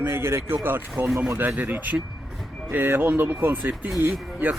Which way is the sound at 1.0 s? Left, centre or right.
Right.